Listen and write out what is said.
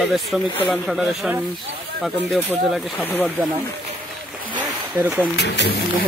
বাংলাদেশ শ্রমিক কল্যাণ ফেডারেশন পাকুন্দিয়া উপজেলাকে সাধুবাদ জানাই এরকম।